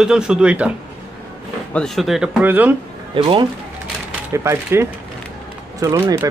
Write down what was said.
প্রয়োজন শুধু এটা, আমাদের শুধু এটা প্রয়োজন। এবং এই পাইপটি, চলুন এই পাইপ।